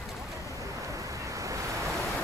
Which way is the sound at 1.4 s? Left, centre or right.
Right.